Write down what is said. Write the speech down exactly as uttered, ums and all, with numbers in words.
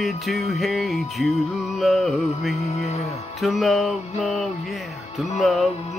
To hate you to love me, yeah. To love, love, yeah. To love.